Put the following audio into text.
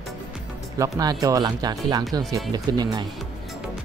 ล็อกหน้าจอหลังจากที่ล้างเครื่องเสร็จมันจะขึ้นยังไง